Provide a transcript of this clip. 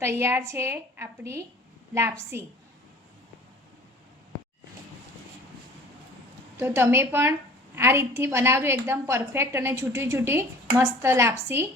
તૈયાર છે આપણી લાપસી. તો તમે પણ આ રીતથી બનાવજો, એકદમ પરફેક્ટ અને છૂટી છૂટી મસ્ત લાપસી.